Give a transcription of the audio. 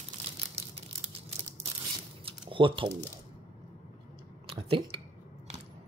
Huatou, I think.